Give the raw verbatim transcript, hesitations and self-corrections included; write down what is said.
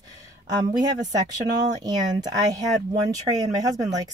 Um, we have a sectional, and I had one tray, and my husband likes